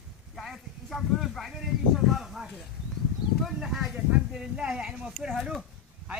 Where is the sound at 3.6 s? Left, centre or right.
Centre.